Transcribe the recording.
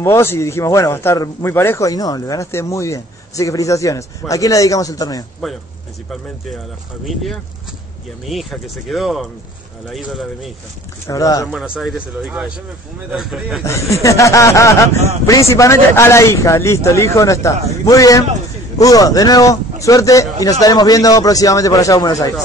Vos y dijimos, bueno, va a estar muy parejo y no, le ganaste muy bien. Así que felicitaciones. Bueno, ¿A quién le dedicamos el torneo? Bueno, principalmente a la familia y a mi hija que se quedó, a la ídola de mi hija. Que se quedó en Buenos Aires, se lo digo a ella. Yo me fumé todo el frío. Principalmente a la hija, listo, el hijo no está. Muy bien, Hugo, de nuevo, suerte y nos estaremos viendo próximamente por allá en Buenos Aires.